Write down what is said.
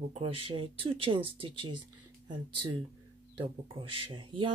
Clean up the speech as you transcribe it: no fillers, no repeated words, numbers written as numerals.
Crochet, 2 chain stitches and 2 double crochet. Yarn.